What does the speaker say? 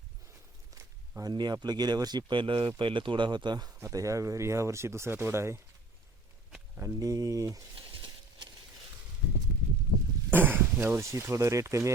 आणि आपलं गेल्या वर्षी पहिलं पहिलं तोडा होता, आता ह्या वर्षी दुसरा तोडा आहे. आणि ह्या वर्षी थोडं रेट कमी.